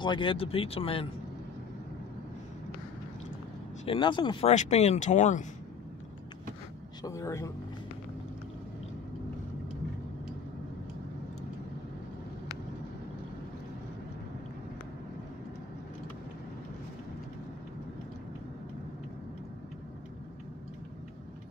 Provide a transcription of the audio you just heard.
Like Ed the Pizza Man. See, nothing fresh being torn. So there isn't.